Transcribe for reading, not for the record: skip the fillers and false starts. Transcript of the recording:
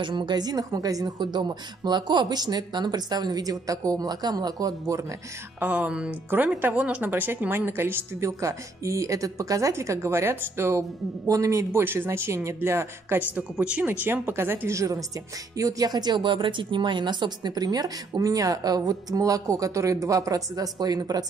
В магазинах у дома. Молоко обычно оно представлено в виде вот такого молока, молоко отборное. Кроме того, нужно обращать внимание на количество белка. И этот показатель, как говорят, что он имеет большее значение для качества капучино, чем показатель жирности. И вот я хотела бы обратить внимание на собственный пример. У меня вот молоко, которое 2%, 2,5%